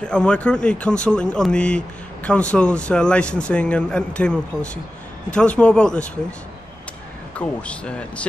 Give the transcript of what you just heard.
And we're currently consulting on the council's licensing and entertainment policy. Can you tell us more about this, please? Of course. The